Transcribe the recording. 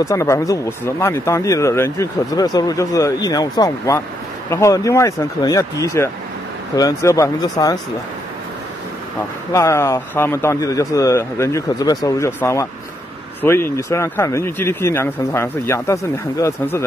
占了50%，那你当地的人均可支配收入就是一年算5万，然后另外一层可能要低一些，可能只有30%，啊，那他们当地的就是人均可支配收入就3万。所以你虽然看人均 GDP 两个城市好像是一样，但是两个城市人。